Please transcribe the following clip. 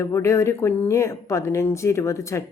ഇവിടെ ഒരു കുഞ്ഞ് 15-20 ചട്ടി.